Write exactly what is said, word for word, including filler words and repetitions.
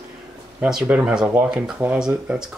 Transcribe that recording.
Master bedroom has a walk-in closet. That's